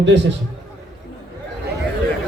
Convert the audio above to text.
ಉದ್ದೇಶಿಸಿ.